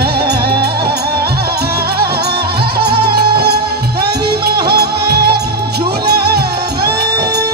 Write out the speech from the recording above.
तेरी महके झूले।